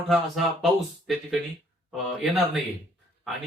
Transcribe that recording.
असा पाऊस त्या ठिकाणी येणार नाहीये. आणि.